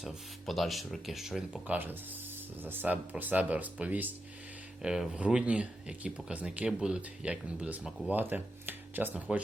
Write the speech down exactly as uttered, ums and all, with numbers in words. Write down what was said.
В подальші роки, що він покаже за себе, про себе, розповість в грудні, які показники будуть, як він буде смакувати. Чесно, хочу.